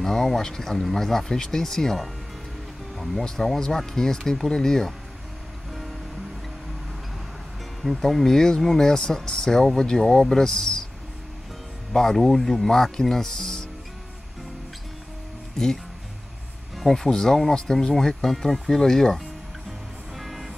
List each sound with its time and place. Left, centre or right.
0.0 s speech: centre
3.0 s speech: centre
3.4 s speech: centre
8.1 s speech: centre
11.9 s speech: centre
15.5 s speech: centre
20.2 s vehicle: centre